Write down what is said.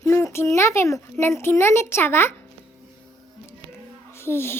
నువ్వు తిన్నావేమో, నన్ను తిన్నానిచ్చావా?